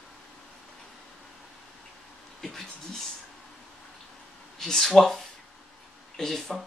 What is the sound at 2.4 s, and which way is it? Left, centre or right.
Speech, centre.